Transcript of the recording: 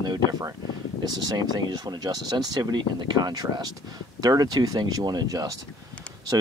No different. It's the same thing. You just want to adjust the sensitivity and the contrast. They're the two things you want to adjust. So